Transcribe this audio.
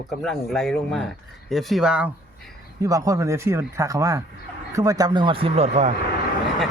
กำลังไหลลงมา FC ว่าเอามีบางคนเป็น FC มันทักเข้ามา คือว่าจับ1ฮอด10โหลดกว่า